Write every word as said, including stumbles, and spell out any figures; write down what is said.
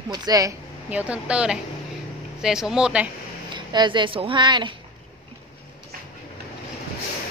Một dề nhiều thân tơ này. Dề số một này. Đây là dề số hai này.